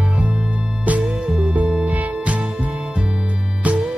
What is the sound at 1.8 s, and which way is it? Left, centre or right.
Music, right.